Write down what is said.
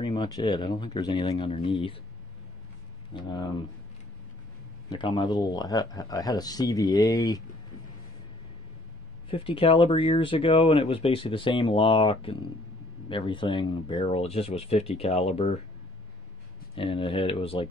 Pretty much it. I don't think there's anything underneath. Like on my little, I had a CVA 50 caliber years ago, and it was basically the same lock and everything, barrel. It just was 50 caliber, and it was like